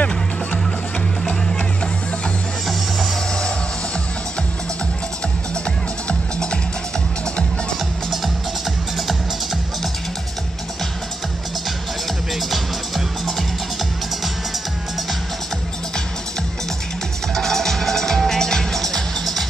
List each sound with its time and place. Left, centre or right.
6.0 s music: left
12.4 s music: centre
17.3 s music: centre